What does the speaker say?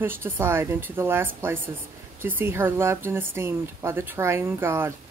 Pushed aside into the last places to see her loved and esteemed by the triune God.